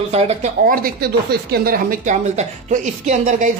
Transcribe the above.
Side रखते हैं और देखते हैं दोस्तों इसके अंदर हमें क्या मिलता है। तो इसके अंदर गाइस।